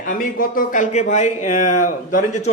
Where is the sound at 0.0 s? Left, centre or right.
Left.